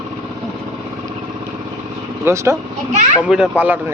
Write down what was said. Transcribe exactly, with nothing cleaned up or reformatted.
Gostho computer পার্লারটা।